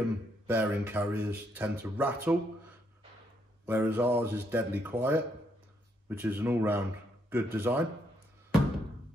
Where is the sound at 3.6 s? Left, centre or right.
Centre.